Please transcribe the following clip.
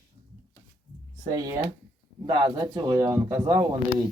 Все є. Да, за цього я вам казав, вон дивіться.